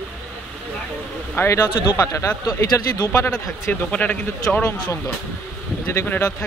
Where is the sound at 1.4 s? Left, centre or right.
Left.